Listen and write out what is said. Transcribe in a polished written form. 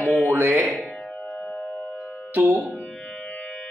மூலே து.